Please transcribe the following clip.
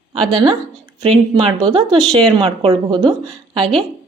ಅದನ್ನು ಪ್ರಿಂಟ್ ಮಾಡ್ಬೋದು ಅಥವಾ ಶೇರ್ ಮಾಡ್ಕೊಳ್ಬಹುದು. ಹಾಗೆ.